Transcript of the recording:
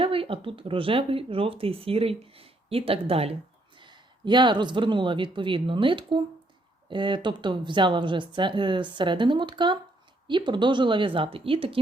А тут рожевий, жовтий, сірий і так далі. Я розвернула відповідну нитку, тобто взяла вже з середини мотка і продовжила в'язати. І таким